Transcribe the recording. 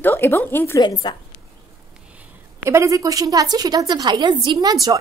এবং ইনফ্লুয়েঞ্জা। এবারে যে কোশ্চেনটা আছে সেটা হচ্ছে ভাইরাস জীব না জড়।